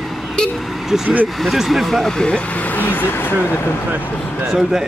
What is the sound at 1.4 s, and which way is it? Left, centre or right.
Speech, centre.